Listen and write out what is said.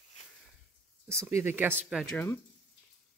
This will be the guest bedroom.